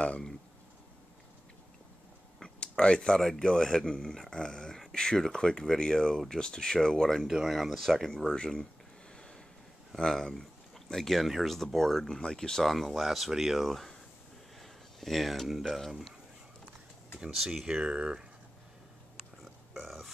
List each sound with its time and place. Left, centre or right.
2.4 s a sound: centre
3.2 s speech: centre
7.2 s speech: centre
9.1 s a sound: centre
9.9 s speech: centre
14.6 s a sound: centre
15.7 s speech: centre
17.4 s speech: centre
19.4 s burping: centre